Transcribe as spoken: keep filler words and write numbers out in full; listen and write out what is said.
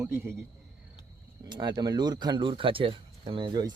મોટી થઈ ગઈ. આ તમે લુરખા ને લુરખા છે, તમે જોઈ.